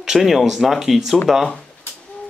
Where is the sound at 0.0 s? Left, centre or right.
Centre.